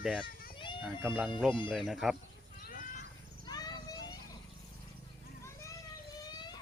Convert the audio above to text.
แดด กำลังร่มเลยนะครับ